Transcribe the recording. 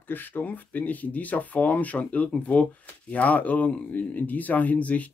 Abgestumpft? Bin ich in dieser Form schon irgendwo, ja, in dieser Hinsicht?